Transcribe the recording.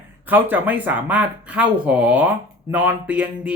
เขาจะไม่สามารถเข้าหอนอนเตียงเดี